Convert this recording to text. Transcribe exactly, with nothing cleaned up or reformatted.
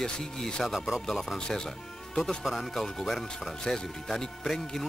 Sigui hissada a prop de la francesa, tot esperant que els governs francès i britànic prenguin.